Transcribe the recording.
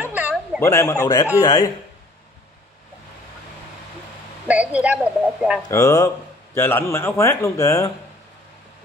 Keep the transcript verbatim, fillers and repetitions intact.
Bữa nay mặc đồ đẹp chứ vậy? Đẹp gì đâu mà đẹp kìa. Ừ, trời lạnh mà áo khoác luôn kìa.